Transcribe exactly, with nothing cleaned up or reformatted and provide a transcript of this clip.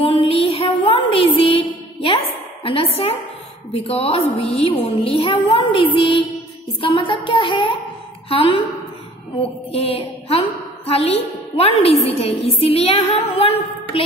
Only have one digit. Yes, understand? Because we only have one digit. इसका मतलब क्या है? हम वो ए, हम खाली वन डिजिट है, इसीलिए हम वन।